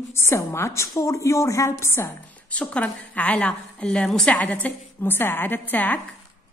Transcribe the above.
So much for your help, sir. شكرا على المساعدة تاعك.